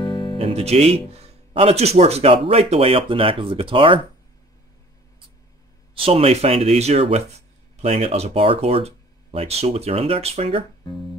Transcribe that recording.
Into G, and it just works like that right the way up the neck of the guitar. Some may find it easier with playing it as a bar chord, like so with your index finger.